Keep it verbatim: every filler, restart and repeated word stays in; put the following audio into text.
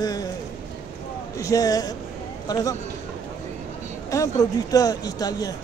J'ai, par exemple, un producteur italien.